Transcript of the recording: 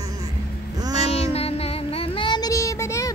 Mama.